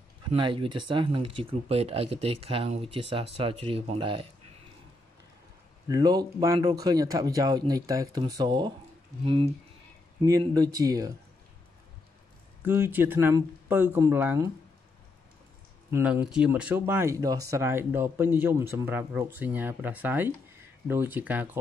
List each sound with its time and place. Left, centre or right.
0.3 s speech: right
5.9 s speech: centre
12.6 s speech: centre
15.9 s speech: centre